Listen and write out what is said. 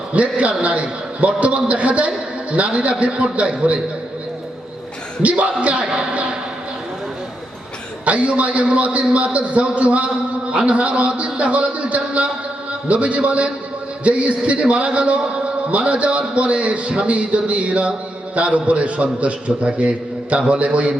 নেককার নারী। বর্তমান দেখা যায় নারীরা বেপর্দায় ঘোরে, গীবত গায়। আইয়ুমা ইমরাতিন মাতাত যাওজুহা আনহা রাদিন দাখালাতিল জান্নাহ। নবীজি বলেন, যে স্ত্রী মারা গেল, মারা যাওয়ার পরে স্বামী যদি তার উপরে সন্তুষ্ট থাকে, তাহলে ওই